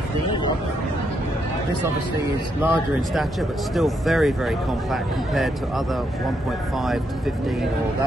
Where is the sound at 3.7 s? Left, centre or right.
Centre.